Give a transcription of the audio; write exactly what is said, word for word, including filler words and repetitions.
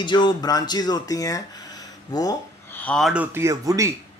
जो ब्रांचेज होती हैं वो हार्ड होती है, वुडी।